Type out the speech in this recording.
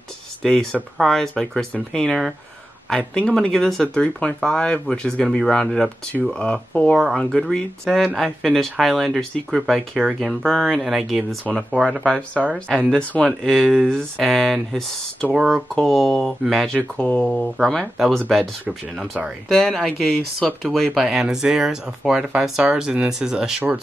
Stay Surprised by Kristen Painter. I think I'm going to give this a 3.5, which is going to be rounded up to a 4 on Goodreads. Then I finished Highlander Secret by Kerrigan Byrne, and I gave this one a 4 out of 5 stars. And this one is an historical magical romance. That was a bad description, I'm sorry. Then I gave Swept Away by Anna Zayas a 4 out of 5 stars, and this is a short